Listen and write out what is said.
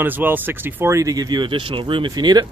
As well, 60/40 to give you additional room if you need it.